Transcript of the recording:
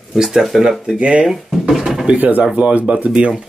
We stepping up the game because our vlog's about to be on point.